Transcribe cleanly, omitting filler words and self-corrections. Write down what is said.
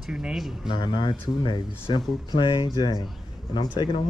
2 Navy. 992 Navy. Simple, plain Jane. And I'm taking them.